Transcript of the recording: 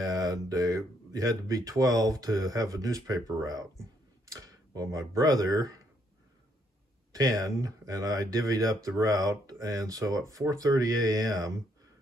And you had to be 12 to have a newspaper route. Well, my brother, 10, and I divvied up the route. And so at 4:30 a.m.,